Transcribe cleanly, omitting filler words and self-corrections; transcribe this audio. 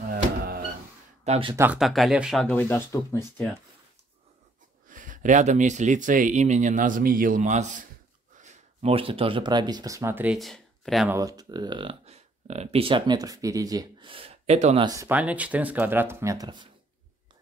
Также Тахтакале в шаговой доступности. Рядом есть лицей имени Назми Йылмаз. Можете тоже пробить, посмотреть. Прямо вот 50 метров впереди. Это у нас спальня 14 квадратных метров.